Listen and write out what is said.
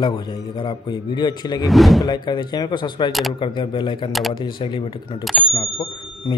अलग हो जाएगी। अगर आपको ये वीडियो अच्छी लगी, वीडियो को लाइक कर दें, चैनल को सब्सक्राइब जरूर कर दें और बेल आइकन दबा दें, जिससे अगली वीडियो की नोटिफिकेशन आपको मिल।